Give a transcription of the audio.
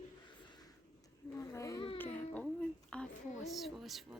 Маленьке. Ой, а ось.